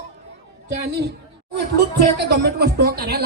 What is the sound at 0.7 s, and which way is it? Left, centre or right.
Speech, right.